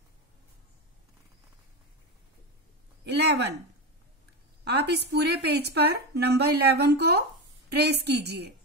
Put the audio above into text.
11। आप इस पूरे पेज पर नंबर 11 को ट्रेस कीजिए।